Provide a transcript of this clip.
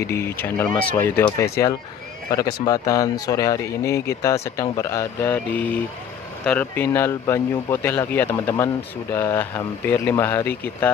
Di channel Mas Wahyudi Official. Pada kesempatan sore hari ini kita sedang berada di Terminal Banyuputih lagi ya teman-teman. Sudah hampir 5 hari kita